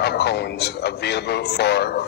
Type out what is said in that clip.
Account available for